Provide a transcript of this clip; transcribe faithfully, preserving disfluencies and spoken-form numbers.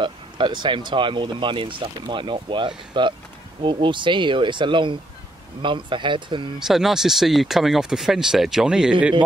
At the same time, all the money and stuff, it might not work. But we'll, we'll see. It's a long month ahead, and so nice to see you coming off the fence there, Johnny. It, it